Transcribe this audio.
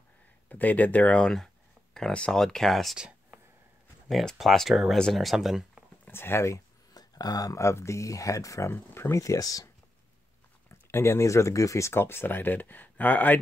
But they did their own kind of solid cast. I think it's plaster or resin or something. It's heavy. Of the head from Prometheus. Again, these are the goofy sculpts that I did. Now, I